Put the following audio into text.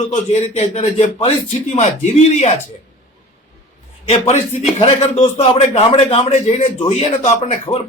ખેડૂતો જે રીતે અત્યારે જે પરિસ્થિતિમાં જીવી રહ્યા છે, એ પરિસ્થિતિ ખરેખર દોસ્તો, આપણે ગામડે ગામડે જઈને જોઈએ ને તો આપણને ખબર.